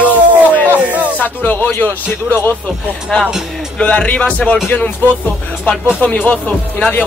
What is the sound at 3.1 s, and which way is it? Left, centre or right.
Speech, left.